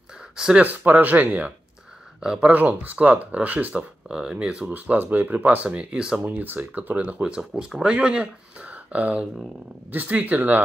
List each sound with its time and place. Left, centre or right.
0.4 s speech: centre
0.7 s speech: right
4.1 s speech: centre
4.7 s speech: right
5.9 s speech: centre
6.2 s speech: right
7.2 s speech: centre; by 10.6 s right